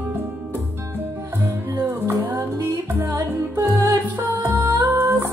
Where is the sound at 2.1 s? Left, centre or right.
Right.